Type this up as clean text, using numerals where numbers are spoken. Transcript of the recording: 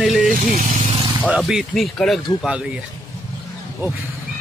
ले रही थी और अभी इतनी कड़क धूप आ गई है। ओह।